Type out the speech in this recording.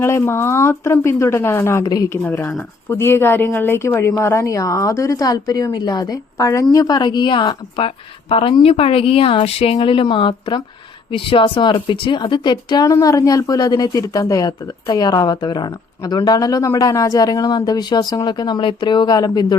മാത്രം പിന്തുടരാൻ ആഗ്രഹിക്കുന്നവരാണ്. പുതിയ കാര്യങ്ങളിലേക്ക് വഴിമാറാൻ യാതൊരു താല്പര്യവുമില്ലാതെ പറഞ്ഞു പഴകിയ ആശയങ്ങളിൽ മാത്രം വിശ്വാസം അർപ്പിച്ച് അത് തെറ്റാണെന്ന് അറിഞ്ഞാൽ പോലും അതിനെ തിരുത്താൻ തയ്യാറാവാത്തവരാണ്. അതുകൊണ്ടാണല്ലോ നമ്മുടെ അനാചാരങ്ങളും അന്ധവിശ്വാസങ്ങളൊക്കെ നമ്മൾ എത്രയോ കാലം.